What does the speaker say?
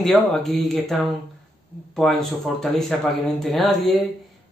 Indios aquí que están pues en su fortaleza para que no entre nadie.